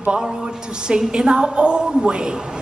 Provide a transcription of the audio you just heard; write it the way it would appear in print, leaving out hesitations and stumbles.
Borrowed to sing in our own way.